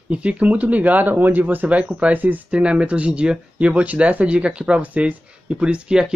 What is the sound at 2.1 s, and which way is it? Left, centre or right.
Speech, right.